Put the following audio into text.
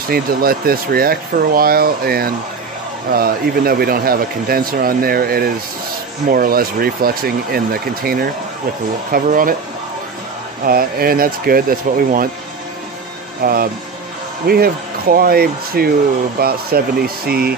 Need to let this react for a while, and even though we don't have a condenser on there, it is more or less refluxing in the container with the cover on it. And that's good, that's what we want. We have climbed to about 70 C.